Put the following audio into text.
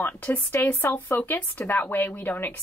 Want to stay self-focused, that way we don't